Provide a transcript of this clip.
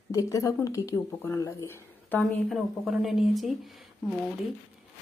দেখতে থাকুন কী কী উপকরণ লাগে। তো আমি এখানে উপকরণে নিয়েছি মৌরি।